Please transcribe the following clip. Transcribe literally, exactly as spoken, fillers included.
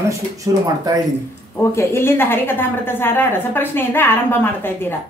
ಶುರು ಮಾಡ್ತಾ ಇದ್ದೀನಿ. ಓಕೆ, ಇಲ್ಲಿಂದ ಹರಿಕಥಾಮೃತ ಸಾರ ರಸಪ್ರಶ್ನೆಯಿಂದ ಆರಂಭ ಮಾಡ್ತಾ ಇದ್ದೀರಾ.